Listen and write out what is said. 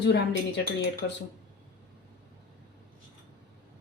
ખજૂર આમલીની ચટણી એડ કરશું.